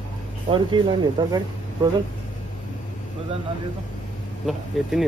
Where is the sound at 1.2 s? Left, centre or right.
Centre.